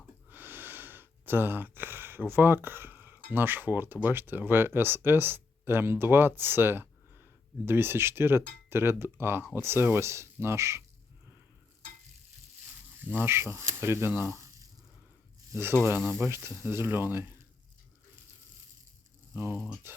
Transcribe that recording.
Так, ВАК, наш Форд, бачите, ВСС М2С 204-А. Оце ось наша рідина. Зелена, бачите, зелений. От.